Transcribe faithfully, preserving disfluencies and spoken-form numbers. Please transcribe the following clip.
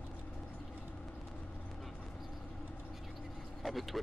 I have a Twitter.